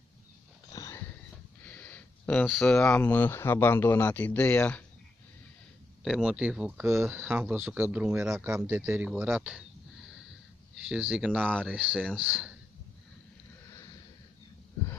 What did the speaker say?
Însă am abandonat ideea pe motivul că am văzut că drumul era cam deteriorat și zic n-are sens.